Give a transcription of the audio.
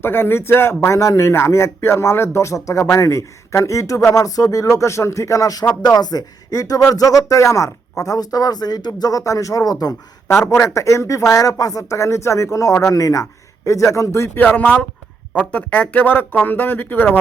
টাকার নিচে বায়না নেই না। আমি এক পেয়ার মালের 10,000 টাকা বানিয়ে নিই, কারণ ইউটিউবে আমার ছবি, লোকেশন, ঠিকানা সব দেওয়া আছে। ইউটিউবের জগৎটাই আমার, কথা বুঝতে পারছেন? ইউটিউব জগৎ আমি সর্বপ্রথম। তারপর একটা এমপি ফায়ারে 5,000 টাকার নিচে আমি কোনো অর্ডার নিই না। এই যে এখন দুই পেয়ার মাল, অর্থাৎ একেবারে কম দামে বিক্রি করে।